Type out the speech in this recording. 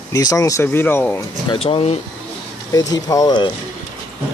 尼桑 Cefiro 改装 AT Power。